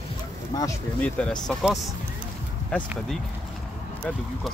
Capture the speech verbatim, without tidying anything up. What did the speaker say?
Egy másfél méteres szakasz, ezt pedig bedugjuk a